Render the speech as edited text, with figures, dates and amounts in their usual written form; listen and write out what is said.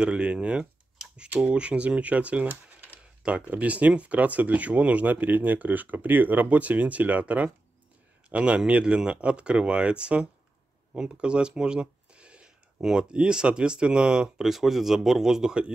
Сверление, что очень замечательно. Так, объясним вкратце, для чего нужна передняя крышка. При работе вентилятора она медленно открывается, вам показать можно. Вот, и, соответственно, происходит забор воздуха.